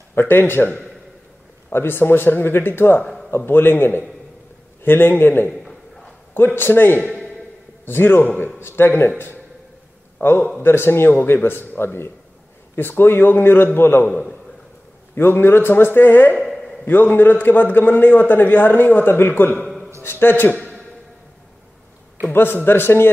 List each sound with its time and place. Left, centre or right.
0.1 s a man's voice: left
10.6 s speech: left
15.1 s speech: left
16.3 s a sound: centre
16.8 s a man's voice: left
22.2 s speech: left